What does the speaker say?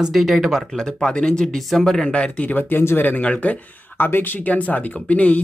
Date ആയിട്ട് പറഞ്ഞിട്ടുള്ളത് 15 December 2025 വരെ നിങ്ങൾക്ക് അപേക്ഷിക്കാൻ സാധിക്കും. പിന്നെ.